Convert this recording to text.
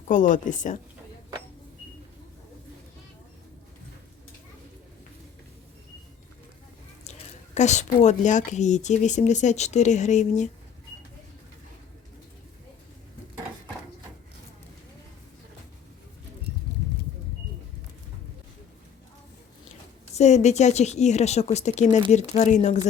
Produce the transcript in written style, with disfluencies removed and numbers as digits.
Вколотися. Кашпо для квітів 84 гривні. Це дитячих іграшок ось такий набір тваринок за